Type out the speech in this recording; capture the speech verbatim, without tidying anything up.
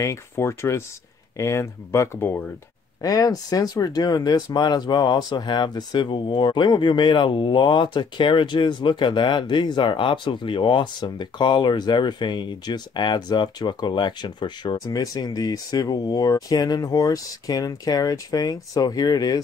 Tank, fortress, and buckboard. And since we're doing this, might as well also have the Civil War. Playmobil made a lot of carriages. Look at that. These are absolutely awesome. The colors, everything, it just adds up to a collection for sure. It's missing the Civil War cannon horse, cannon carriage thing. So here it is.